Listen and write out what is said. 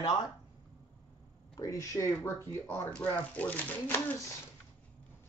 Not? Brady Skjei rookie autograph for the Rangers.